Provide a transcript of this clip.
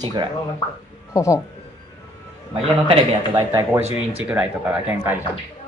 ぐらい。ほほ。まあ、家のテレビだと大体50インチぐらいとかが限界じゃん。